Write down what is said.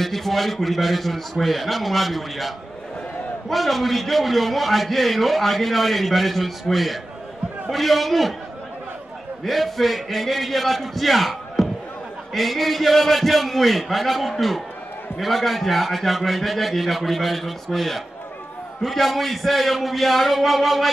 Ekifo wali ku Liberation Square, nammwe mwabiwulira, kubanga bulijjo buli omu ajja eno agenda wali e Liberation Square, buli omu. Naye ffe engeri gye batutya, engeri gye babatya mmwe Bannabuddu, ne baga nti Kyagulanyi tajja genda ku Liberation Square, tujja muyiseeyo mu byalo wawawa.